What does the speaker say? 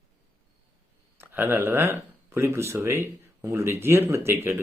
அதனால தான் புளிப்பு சுவை உங்களுடைய ஜீரணத்தை கெடுக்கும்.